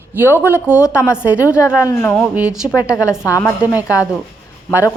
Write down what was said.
యోగులకు తమ శరీరాలను విడిచిపెట్టగల సామర్థ్యమే కాదు, మరొక.